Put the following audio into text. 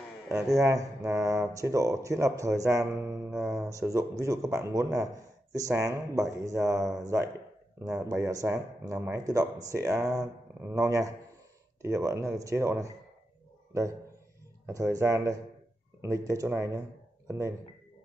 Thứ hai là chế độ thiết lập thời gian sử dụng. Ví dụ các bạn muốn là cứ sáng 7 giờ dậy là 7 giờ sáng là máy tự động sẽ lau nhà, thì vẫn là chế độ này. Đây là thời gian đây, lịch tới chỗ này nhé, ấn lên.